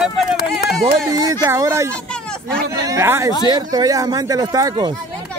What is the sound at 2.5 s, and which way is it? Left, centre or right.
Speech, right.